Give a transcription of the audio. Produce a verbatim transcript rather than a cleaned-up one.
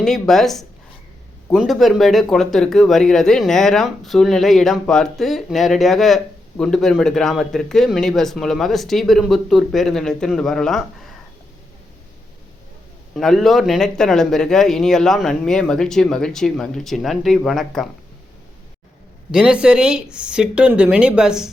Mini bus குண்டுபெரும்பேடு குளத்திற்கு வருகிறது. நேரம், சூழ்நிலை, இடம் பார்த்து நேரடியாக குண்டுபெரும்பேடு கிராமத்திற்கு மினி பஸ் மூலமாக ஸ்ரீபெரும்புத்தூர் பேருந்து நிலையத்திலிருந்து வரலாம். நல்லோர் நினைத்த நலம் பெறுக. இனியெல்லாம் நன்மையே. மகிழ்ச்சி, மகிழ்ச்சி, மகிழ்ச்சி. நன்றி, வணக்கம். தினசரி சிற்றுந்து மினி பஸ்.